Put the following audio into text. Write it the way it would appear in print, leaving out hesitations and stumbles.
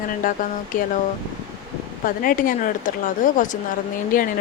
എങ്ങനെ ഉണ്ടാക്കാൻ നോക്കിയാലോ. അപ്പോൾ അതിനായിട്ട് ഞാൻ എടുത്തിട്ടുള്ളത് കുറച്ച് നിറനീണ്ടിയാണ്. ഞാൻ.